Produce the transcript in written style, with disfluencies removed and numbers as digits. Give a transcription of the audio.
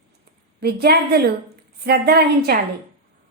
విద్యార్థులు శ్రద్ధ వహించాలి.